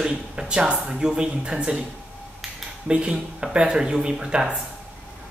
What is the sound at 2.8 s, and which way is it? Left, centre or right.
Speech, centre.